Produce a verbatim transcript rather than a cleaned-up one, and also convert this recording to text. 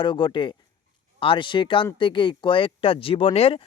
ঘটে, আর সেখান থেকেই কয়েকটা জীবনের।